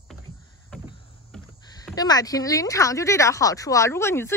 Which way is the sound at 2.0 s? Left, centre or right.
Centre.